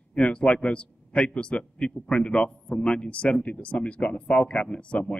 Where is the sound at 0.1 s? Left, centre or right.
Left.